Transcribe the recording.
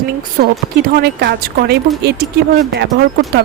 Soap কী ধরনের কাজ করে এবং এটি কীভাবে ব্যবহার করতে হবে।